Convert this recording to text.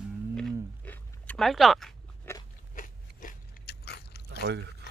맛있다. 어휴.